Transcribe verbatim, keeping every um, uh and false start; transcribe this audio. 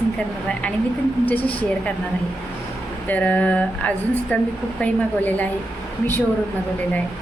करणार आहे आणि मी ते तुमच्याशी शेअर करणार आहे. तर अजूनसुद्धा मी खूप काही मागवलेलं आहे, मीशोवरून मागवलेलं आहे.